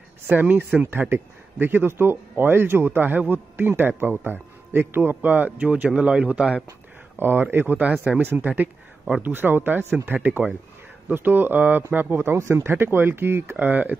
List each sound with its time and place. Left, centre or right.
0.3 s speech: right
7.2 s speech: right
12.4 s speech: right